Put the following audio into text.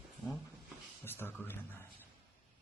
Оп, ось так виглядає.